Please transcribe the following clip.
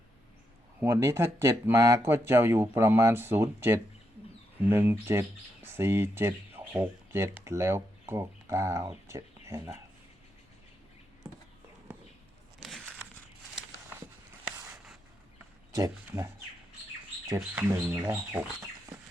งวดนี้ถ้า 7 มาก็จะอยู่ประมาณ 07 17 47 67 แล้วก็ 97 เนี่ยนะ 7 นะ 71 และ 6